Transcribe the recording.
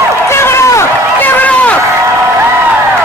Give it up! Give it up!